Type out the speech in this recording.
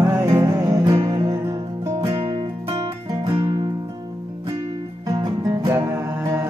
I am.